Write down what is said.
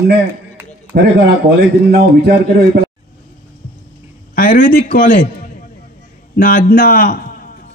અમને ખરેખર આ કોલેજનો વિચાર કર્યો એ પહેલા આયુર્વેદિક કોલેજના આજના.